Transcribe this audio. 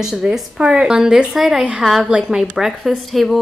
This part. On this side I have like my breakfast table.